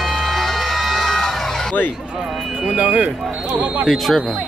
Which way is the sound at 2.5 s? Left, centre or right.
Right.